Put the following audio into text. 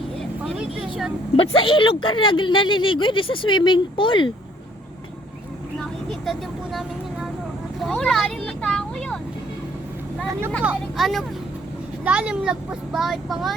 Irrigation. Ba't sa ilog ka naliligo, hindi sa swimming pool? Nakikita din po namin yung ano. Oo, lalim na tao yun. Ano po? Ano? Lalim lagpas bahay pa nga.